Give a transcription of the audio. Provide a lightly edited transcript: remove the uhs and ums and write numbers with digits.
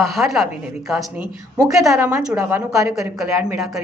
બહાર લાવીને વિકાસની મુખ્યધારામાં જોડાવાનું કાર્ય ગરીબ કલ્યાણ મેળા કરી.